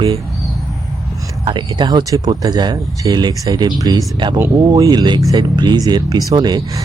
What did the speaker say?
আর এটা হচ্ছে পুত্রাজায়া যে লেক সাইডের ব্রিজ, এবং ওই লেক সাইড ব্রিজের পিছনে।